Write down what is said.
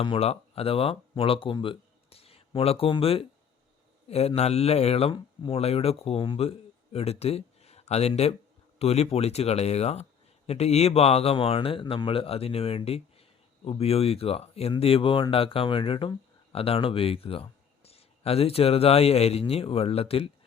മുള അഥവാ മുളക്കൂമ്പ്. മുളക്കൂമ്പ് നല്ല ഇളം മുളയുടെ കൂമ്പ് എടുത്ത് അതിന്റെ തൊലി പൊളിച്ച് കളയുക. എന്നിട്ട് ഈ ഭാഗമാണ് നമ്മൾ അതിനു വേണ്ടി ഉപയോഗിക്കുക. എന്ത് വിഭവം ഉണ്ടാക്കാൻ വേണ്ടിയിട്ടും അതാണ് ഉപയോഗിക്കുക. അത് ചെറുതായി അരിഞ്ഞ് വെള്ളത്തിൽ.